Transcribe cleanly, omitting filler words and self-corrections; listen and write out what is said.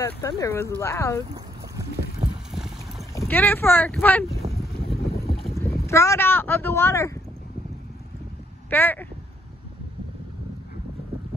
That thunder was loud. Get it for her, come on. Throw it out of the water. Bear.